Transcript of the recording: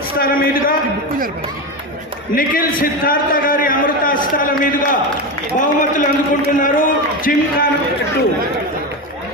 హస్తాల మీదుగా, నిఖిల్ సిద్ధార్థ గారి అమృత హస్తాల మీదుగా బహుమతులు అందుకుంటున్నారు జిమ్ఖానా జట్టు.